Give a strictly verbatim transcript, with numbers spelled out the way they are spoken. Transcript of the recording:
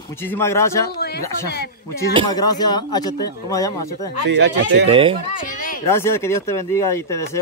Muchísimas gracias. Gracias. Muchísimas gracias, H T. ¿Cómo se llama? H T. Sí, H T. H T. Gracias, que Dios te bendiga y te deseo.